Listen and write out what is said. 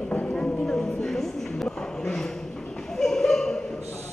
Adelante, lo disfruto.